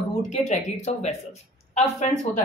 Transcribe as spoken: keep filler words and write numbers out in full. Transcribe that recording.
Root के tracheids of vessels. अब friends होता।